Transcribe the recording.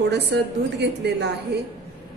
थोडंसं दूध घेतलेलं आहे.